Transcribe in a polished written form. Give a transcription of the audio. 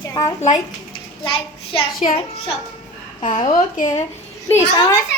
R like, like, share, Share. সব। ওকে, please আমার।